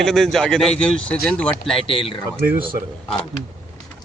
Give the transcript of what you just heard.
ಎಲ್ಲಿಂದ ಆಗಿದೆ? 15 ದಿವಸದಿಂದ ಒಟ್ಟು ಲೈಟೇ ಇಲ್ರಿ ನಮಗೆ. 15 ದಿವಸ ಸರ್. ಹಾಂ.